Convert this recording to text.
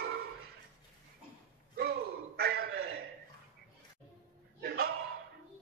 Good. I am. Then up.